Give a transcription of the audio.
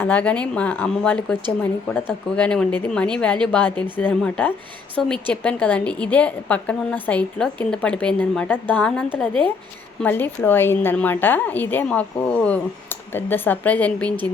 అలాగనే మా అమ్మ వాళ్ళకి వచ్చే మనీ కూడా తక్కువగానే ఉండేది. మనీ వాల్యూ బాగా తెలిసేది అనమాట. సో మీకు చెప్పాను కదండి, ఇదే పక్కన ఉన్న సైట్లో కింద పడిపోయింది అనమాట. దానంతట అదే మళ్ళీ ఫ్లో అయ్యిందనమాట. ఇదే మాకు పెద్ద సర్ప్రైజ్ అనిపించింది.